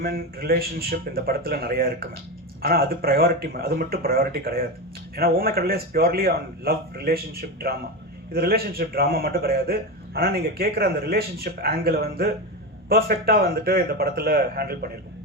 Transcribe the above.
Relationship இந்த படத்தில் நிறையா இருக்கு மேம். ஆனால் அது ப்ரையாரிட்டி, அது மட்டும் ப்ரையாரிட்டி கிடையாது. ஏன்னா ஓ my கடவுளே is purely on love relationship drama. இது ரிலேஷன்ஷிப் ட்ராமா மட்டும் கிடையாது. ஆனால் நீங்கள் கேட்குற அந்த ரிலேஷன்ஷிப் ஆங்கிளை வந்து பர்ஃபெக்டாக வந்துட்டு இந்த படத்தில் ஹேண்டில் பண்ணியிருக்கோம்.